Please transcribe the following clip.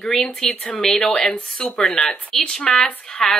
Green tea, tomato, and super nuts. Each mask has